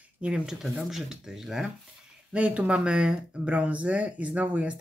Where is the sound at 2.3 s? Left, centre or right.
Right.